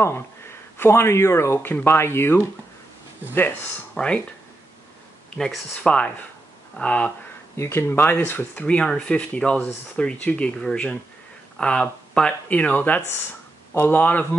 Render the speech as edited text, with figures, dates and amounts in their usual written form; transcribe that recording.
Phone. 400 euro can buy you this, right? Nexus 5. You can buy this for $350. This is 32 gig version. But you know, that's a lot of